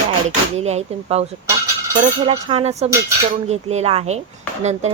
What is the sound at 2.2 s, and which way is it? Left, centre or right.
Speech, right.